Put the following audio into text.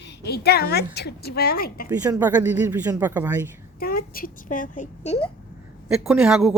এইটা আমার ছুটি পাড়া ভাই। পিছন পাকা দিদির পিছন পাকা ভাই। এটা আমার ছুটি পাড়া ভাই, তাই না? এক্ষুনি হাগু।